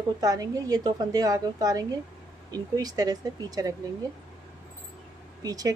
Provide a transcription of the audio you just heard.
उतारेंगे, ये दो फंदे आगे उतारेंगे, इनको इस तरह से पीछे रख लेंगे। पीछे।